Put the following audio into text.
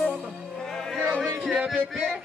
Realmente é bebê.